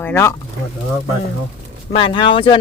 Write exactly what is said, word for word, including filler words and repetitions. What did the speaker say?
เนาะ ฮอดดอกบ้านเฮา บ้านเฮาชวน